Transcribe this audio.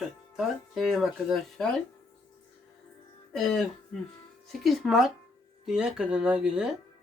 Çok da severim arkadaşlar. 8 Mart Dünya Kadınlar Günü.